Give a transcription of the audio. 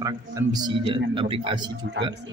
Perakitan besi pabrikasi juga.